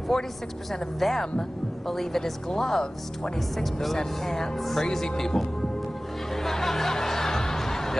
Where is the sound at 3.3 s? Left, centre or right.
Centre.